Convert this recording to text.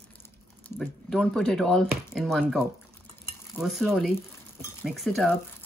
But don't put it all in one go. Go slowly, mix it up.